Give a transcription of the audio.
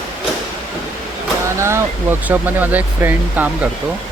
ना वर्कशॉपमध्ये माझा एक फ्रेंड काम करतो.